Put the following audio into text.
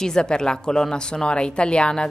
Per la colonna sonora italiana.